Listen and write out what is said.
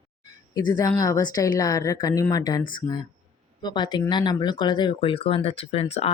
இதுதாங்க அவ ஸ்டைலில் ஆடுற கன்னிமா டான்ஸுங்க. இப்போ பார்த்தீங்கன்னா நம்மளும் குலதெய்வ கோயிலுக்கு வந்தாச்சு ஃப்ரெண்ட்ஸ்.